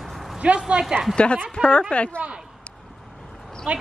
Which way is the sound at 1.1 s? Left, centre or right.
Left.